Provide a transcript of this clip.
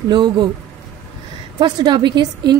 Logo. First topic is